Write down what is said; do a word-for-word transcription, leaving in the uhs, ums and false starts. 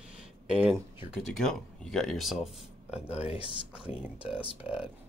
And you're good to go. You got yourself a nice clean desk pad.